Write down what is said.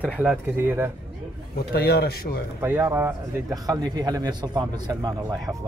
رحلات كثيرة. والطيارة شو؟ الطيارة اللي دخلني فيها الأمير سلطان بن سلمان الله يحفظه.